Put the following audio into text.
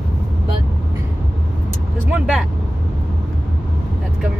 But there's one bat that the government.